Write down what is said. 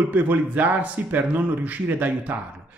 Colpevolizzarsi per non riuscire ad aiutarlo.